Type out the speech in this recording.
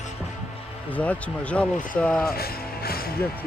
Vozačima žalost, a djeci.